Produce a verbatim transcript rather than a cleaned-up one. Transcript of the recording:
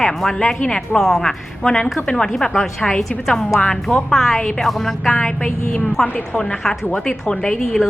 ถมวันแรกที่แน็กลองอะ่ะ วันนั้นคือเป็นวันที่แบบเราใช้ชีวิตประจำวันทั่วไปไปออกกำลังกายไปยิมความติดทนนะคะ ถือว่าติดทนได้ดีเลย